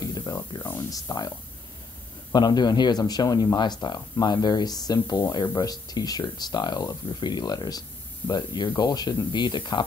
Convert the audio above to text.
You develop your own style. What I'm doing here is I'm showing you my style, my very simple airbrush t-shirt style of graffiti letters. But your goal shouldn't be to copy.